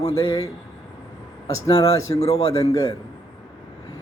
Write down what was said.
मध्ये असणारा शिंगरोबा धनगर.